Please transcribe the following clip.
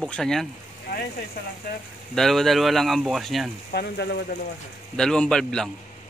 Buksan yan. Ay, isa-isa lang, sir. Dalawa-dalawa lang ang bukas niyan. Paano dalawa-dalawa, sir? Dalawang bulb lang.